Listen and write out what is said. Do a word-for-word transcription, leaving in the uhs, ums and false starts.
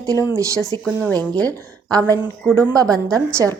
ത്തിലും വിശ്വസിക്കുന്നുവെങ്കിൽ അവൻ കുടുംബബന്ധം ചേർക്കണം.